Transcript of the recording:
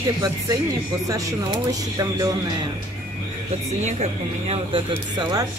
По ценнику Сашины овощи томленые. По цене, как у меня вот этот салат.